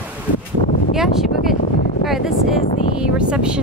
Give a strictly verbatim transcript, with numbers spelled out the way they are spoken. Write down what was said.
Yeah, she booked it. All right, this is the reception.